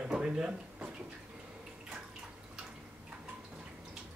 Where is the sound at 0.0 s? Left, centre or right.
Centre.